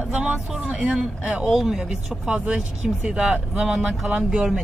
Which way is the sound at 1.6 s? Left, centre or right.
Centre.